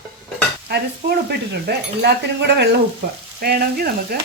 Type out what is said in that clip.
അര സ്പൂൺ ഉപ്പിട്ടിട്ടുണ്ട്. എല്ലാത്തിനും കൂടെ വെള്ളം ഉപ്പ് വേണമെങ്കിൽ നമുക്ക്.